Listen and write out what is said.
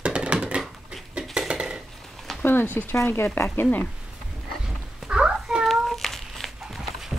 Quinlan, she's trying to get it back in there. I'll help.